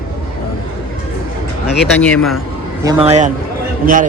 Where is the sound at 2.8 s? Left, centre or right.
Centre.